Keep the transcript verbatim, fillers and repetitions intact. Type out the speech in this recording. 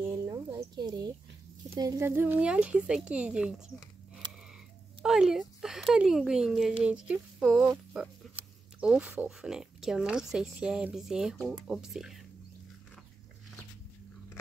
Ele não vai querer. Então ele tá dormindo. Olha isso aqui, gente. Olha a linguinha, gente, que fofa. Ou fofo, né? Porque eu não sei se é bezerro ou bezerra.